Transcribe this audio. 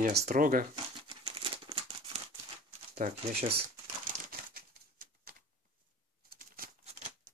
Строго. Так, я сейчас.